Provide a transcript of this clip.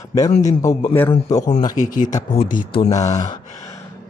Meron po akong nakikita po dito na.